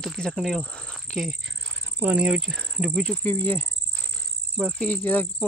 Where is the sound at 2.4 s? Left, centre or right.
Centre.